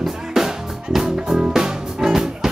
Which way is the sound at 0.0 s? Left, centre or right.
Centre.